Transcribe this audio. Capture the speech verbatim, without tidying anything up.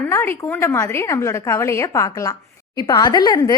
கண்ணாடி கூண்ட மாதிரி நம்மளோட கவலையை பார்க்கலாம். இப்போ அதிலிருந்து.